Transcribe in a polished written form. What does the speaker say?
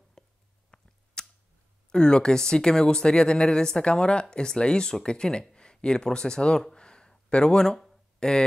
Lo que sí que me gustaría tener de esta cámara es la ISO que tiene y el procesador. Pero bueno,